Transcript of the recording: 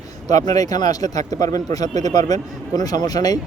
তো আপনারা এখানে আসলে থাকতে পারবেন, প্রসাদ পেতে পারবেন, কোনো সমস্যা নেই।